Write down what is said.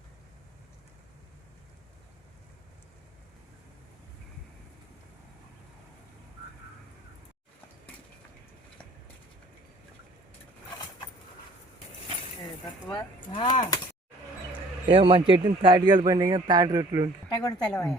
ఏ మన చెట్టుని తాటికాయలు పండి తాటి రొట్టెలు ఉంటాయి. కూడా తెలవయ్యా.